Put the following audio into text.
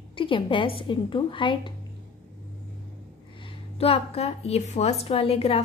ठीक है, base into height. तो आपका ये फर्स्ट वाले ग्राफ।